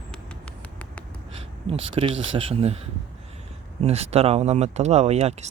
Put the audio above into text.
Ну, скоріш за все, що не стара, вона металева, якісна.